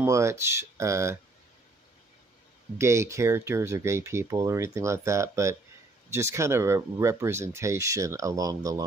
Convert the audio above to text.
Much gay characters or gay people or anything like that, but just kind of a representation along the